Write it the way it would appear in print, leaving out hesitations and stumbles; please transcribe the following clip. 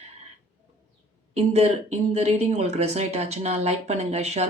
இந்த ரீடிங் உங்களுக்கு ரெசனேட் ஆச்சுன்னா லைக் பண்ணுங்கள், ஷேர்.